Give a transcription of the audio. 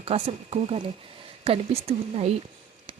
అవకాశం ఎక్కువగానే కనిపిస్తూ ఉన్నాయి.